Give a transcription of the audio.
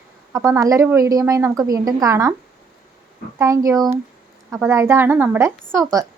അപ്പോൾ നല്ലൊരു വീഡിയോയുമായി നമുക്ക് വീണ്ടും കാണാം. Thank you. അപ്പോൾ ഇതാണ് നമ്മുടെ സോപ്പ്.